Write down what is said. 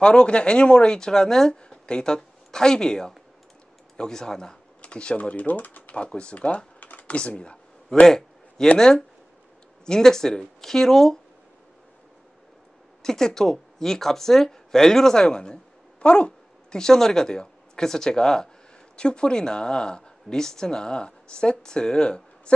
바로 그냥 enumerate라는 데이터 타입이에요. 여기서 하나 dictionary로 바꿀 수가 있습니다. 왜? 얘는 인덱스를 키로 틱택토 이 값을 value로 사용하는 바로 dictionary가 돼요. 그래서 제가 tuple이나 리스트나 세트.